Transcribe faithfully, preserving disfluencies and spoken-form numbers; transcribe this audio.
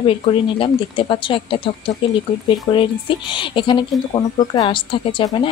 বের করে নিলাম। দেখতে পাচ্ছ একটা থকথকে লিকুইড বের করে নিছি। এখানে কিন্তু কোনো প্রকার আঁশ থাকা যাবে না।